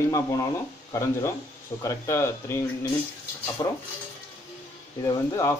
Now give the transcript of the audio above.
அதிகமாக போனாலும் கரைஞ்சிரும். ஸோ கரெக்டாக 3 மினிட்ஸ் அப்புறம் இதை வந்து ஆஃப்.